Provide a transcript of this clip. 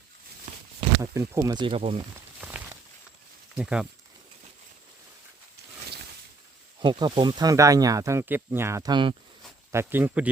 มันเป็นพุ่มมันสิครับผม นี่ครับ หกครับผมทั้งได้หญ้าทั้งเก็บหญ้าทั้ง ตัดกิ่งผู้เดียว